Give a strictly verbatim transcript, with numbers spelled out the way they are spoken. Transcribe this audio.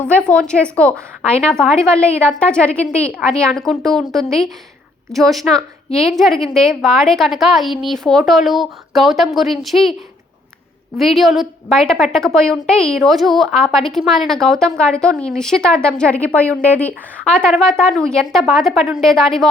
నువ్వే ఫోన్ చేసుకో, అయినా వాడి వల్లే ఇదంతా జరిగింది అని అనుకుంటూ ఉంటుంది జ్యోత్స్న. ఏం జరిగిందే? వాడే కనుక ఈ నీ ఫోటోలు గౌతమ్ గురించి వీడియోలు బయట పెట్టకపోయి ఉంటే ఈరోజు ఆ పనికి మాలిన గౌతమ్ గారితో నీ నిశ్చితార్థం జరిగిపోయి ఉండేది. ఆ తర్వాత నువ్వు ఎంత బాధపడి ఉండేదానివో.